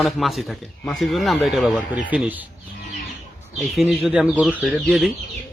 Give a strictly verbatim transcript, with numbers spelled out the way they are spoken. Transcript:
অনেক মাছি থাকে, মাছির জন্য আমরা এটা ব্যবহার করি ফিনিশ। এই ফিনিশ যদি আমি গরুর শরীরে দিয়ে দিই।